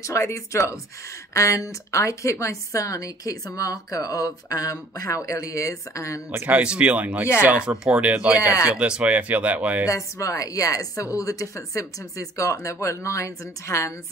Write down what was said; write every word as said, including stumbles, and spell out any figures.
Try these drops. And I keep my son, he keeps a marker of um, how ill he is and like how he's feeling, like yeah. self-reported, like yeah. I feel this way, I feel that way. That's right, yeah. So all the different symptoms he's got, and there were nines and tens.